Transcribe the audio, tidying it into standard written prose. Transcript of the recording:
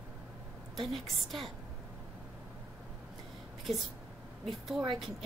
The next step. Because before I can